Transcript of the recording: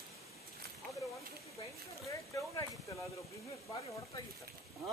ಆದ್ರೆ ಒಂದ್ಸತಿ ಭಯಂಕರ ರೇಟ್ ಡೌನ್ ಆಗಿತ್ತಲ್ಲ, ಅದ್ರ ಬಿಸ್ನೆಸ್ ಭಾರಿ ಹೊಡೆತಾಗಿತ್ತಪ್ಪ.